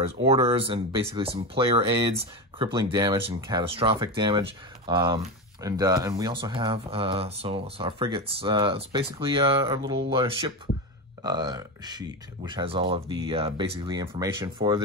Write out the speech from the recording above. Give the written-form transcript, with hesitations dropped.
As orders and basically some player aids, crippling damage and catastrophic damage. And we also have so our frigates. It's basically our little ship sheet, which has all of the basically information for the